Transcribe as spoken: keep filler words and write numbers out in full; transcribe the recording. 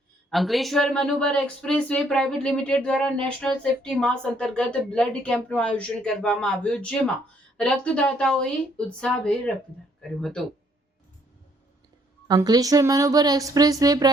Ankleshwar મનોબર express way private limited દ્વારા national safety માસ અંતર્ગત blood કેમ્પનું આયોજન કરવામાં આવ્યું, જેમાં રક્તદાતાઓએ ઉત્સાહભેર રક્તદાન કર્યું હતું. Ankleshwar મનોબર express way.